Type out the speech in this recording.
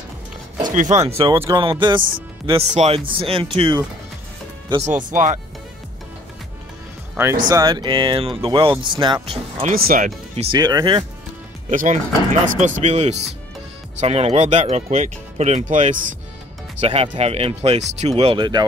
It's gonna be fun. So what's going on with this? This slides into this little slot on each side, and the weld snapped on this side. You see it right here? This one not supposed to be loose. So I'm gonna weld that real quick, put it in place. So I have to have it in place to weld it. That